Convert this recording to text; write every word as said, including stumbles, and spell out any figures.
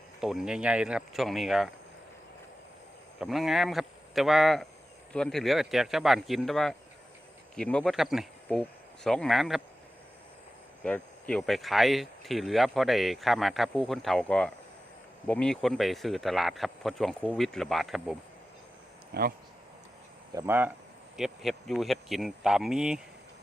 ต้นใหญ่ๆนะครับ ช่วงนี้ก็ กำลังงามครับ แต่ว่าส่วนที่เหลือก็แจกชาวบ้านกินแต่ว่า กินบ่เบิดครับนี่ปลูกสองนานครับ ก็เกี่ยวไปขายที่เหลือพอได้ค่ามาค่าผู้คนเฒ่าก็ บ่มีคนไปซื้อตลาดครับเพราะช่วงโควิดระบาดครับผม เอา แต่มาเก็บเห็ดอยู่เห็ดกินตามมี